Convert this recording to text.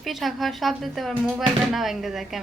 পিঠা খাওয়ার শব্দ তো আবার মোবাইলটা না ভেঙে যায়।